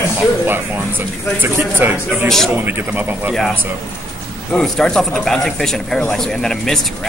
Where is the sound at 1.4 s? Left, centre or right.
Right.